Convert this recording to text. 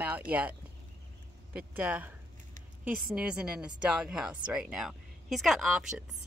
Out yet, but he's snoozing in his doghouse right now. He's got options.